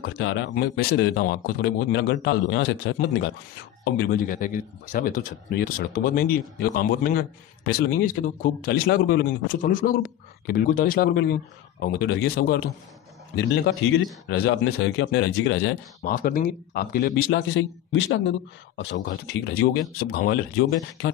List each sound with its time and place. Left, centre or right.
0.0 s speech: left
3.8 s speech: left